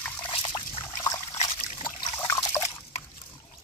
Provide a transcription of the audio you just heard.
(no speech)